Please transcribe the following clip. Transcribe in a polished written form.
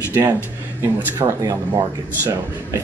Dent in what's currently on the market. So I